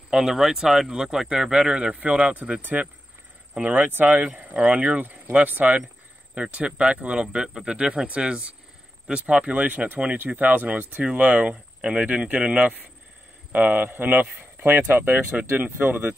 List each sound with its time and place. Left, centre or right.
0.1 s speech: centre; by 4.3 s right
4.4 s speech: centre; by 16.2 s right